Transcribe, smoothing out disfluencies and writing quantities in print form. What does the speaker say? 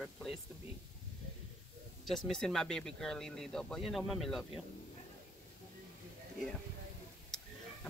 Place to be. Just missing my baby girl Lily though, but you know, mommy love you. Yeah.